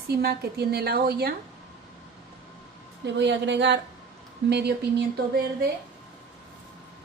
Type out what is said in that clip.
Que tiene la olla. Le voy a agregar medio pimiento verde.